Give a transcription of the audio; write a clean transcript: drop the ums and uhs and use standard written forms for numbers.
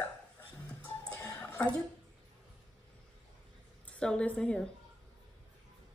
Are you? So listen here.